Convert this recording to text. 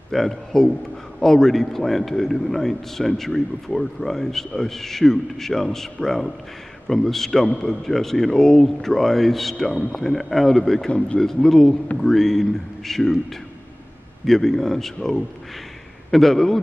That hope already planted in the 9th century before Christ, a shoot shall sprout from the stump of Jesse, an old dry stump, and out of it comes this little green shoot, giving us hope. And that little